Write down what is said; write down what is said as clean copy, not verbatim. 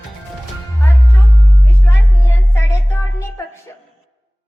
अचूक, विश्वसनीय, सडेतोड, निपक्ष.